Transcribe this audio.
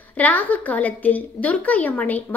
ராகு காலத்தில் துர்க்கையம்மனை